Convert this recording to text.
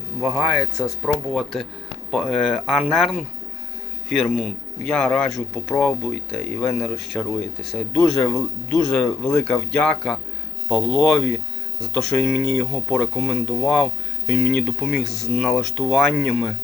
Вагається спробувати Анерн фірму, я раджу, попробуйте, і ви не розчаруєтеся. Дуже, дуже велика вдяка Павлові за те, що він мені його порекомендував, він мені допоміг з налаштуваннями.